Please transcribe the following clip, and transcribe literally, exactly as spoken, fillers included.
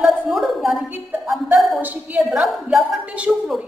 Fluid यानी कि अंतर कोशिकीय द्रव या फिर टिश्यू फ्लूइड।